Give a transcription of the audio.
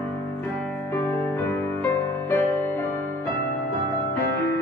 (no speech)